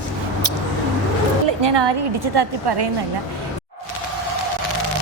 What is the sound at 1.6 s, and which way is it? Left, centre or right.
A woman's voice, right.